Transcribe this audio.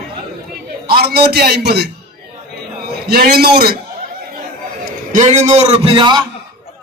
650, 700, 700 റുപ്യ.